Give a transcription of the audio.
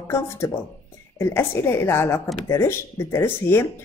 Comfortable. الأسئلة اللي لها علاقة بالدرس هي.